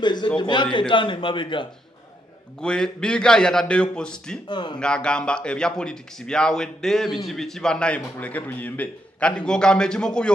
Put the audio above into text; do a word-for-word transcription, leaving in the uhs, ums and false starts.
Emyaka etaano emabega. Gwe Big Eye yataddeyo post ng'agamba ebya politics byawedde, biki biki, bannaye mutuleke tuyimbe. Kati gogamba ekimukubye.